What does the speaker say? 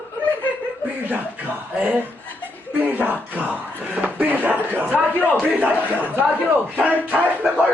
Bir dakika. Bir dakika. Bir dakika. Sakin ol. Bir dakika. Sakin ol. Sen kes mi?